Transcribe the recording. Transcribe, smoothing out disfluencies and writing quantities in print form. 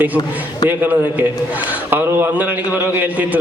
ಬೇಕನ್ನೋದಕ್ಕೆ. ಅವರು ಅಂಗನವಾಡಿಗೆ ಬರುವಾಗ ಹೇಳ್ತಿದ್ರು.